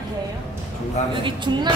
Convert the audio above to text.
여기 중남.